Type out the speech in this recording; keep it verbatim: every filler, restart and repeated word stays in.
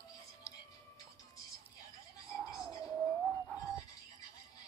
海が邪魔でとうとう地上に上がれませんでした。物語が変わる前。